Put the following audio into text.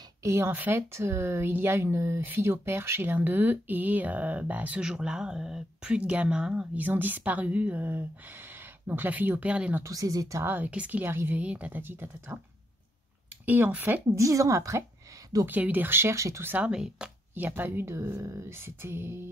Et en fait, il y a une fille au pair chez l'un d'eux et ce jour-là, plus de gamins, ils ont disparu. Donc la fille au pair, elle est dans tous ses états. Qu'est-ce qu'il est arrivé? Tatati, tatata. Et en fait, 10 ans après, donc il y a eu des recherches et tout ça, mais il n'y a pas eu de... C'était...